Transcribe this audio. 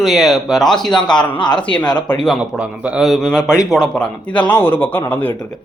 ராசி தான் காரணம்னா அரசியை மேலே பழி வாங்க போறாங்க, பழி போட போகிறாங்க. இதெல்லாம் ஒரு பக்கம் நடந்துகிட்டு இருக்கு.